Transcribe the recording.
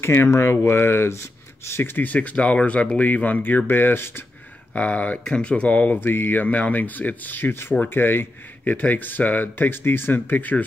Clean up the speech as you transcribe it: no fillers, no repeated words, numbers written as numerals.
Camera was $66, I believe, on GearBest. It comes with all of the mountings. It shoots 4K. It takes decent pictures.